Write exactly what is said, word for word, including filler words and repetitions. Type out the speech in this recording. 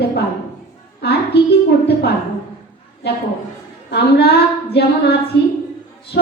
পারবো আর কি কি করতে পারবো। দেখো, আমরা যেমন আছি।